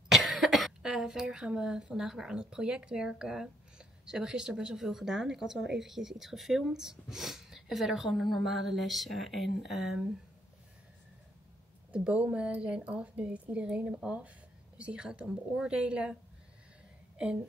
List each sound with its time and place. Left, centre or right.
0.1 s speech: centre
11.9 s a woman's voice: right